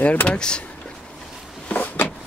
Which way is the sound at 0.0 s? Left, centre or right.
Left.